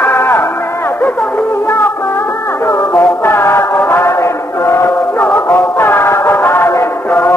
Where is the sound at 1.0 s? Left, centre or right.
Centre.